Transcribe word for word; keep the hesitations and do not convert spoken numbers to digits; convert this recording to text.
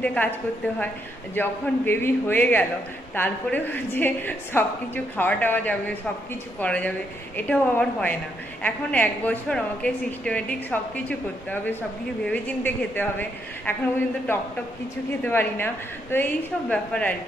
কাজ করতে হয়। যখন বেবি হয়ে গেল তারপরেও যে সব কিছু খাওয়া টাওয়া যাবে, সব কিছু করা যাবে, এটাও আবার হয় না। এখন এক বছর আমাকে সিস্টেমেটিক সব কিছু করতে হবে, সব কিছু ভেবে চিন্তে খেতে হবে। এখনও পর্যন্ত টক টক কিছু খেতে পারি না, তো এই সব ব্যাপার আর কি।